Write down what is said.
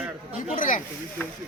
ही कुठं काय?